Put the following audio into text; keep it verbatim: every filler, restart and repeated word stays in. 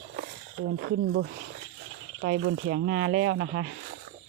เดินขึ้นบน ไปบนเถียงนาแล้วนะคะ